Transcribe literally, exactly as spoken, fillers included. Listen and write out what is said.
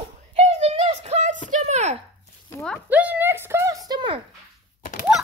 Here's the next customer! What? There's the next customer! What?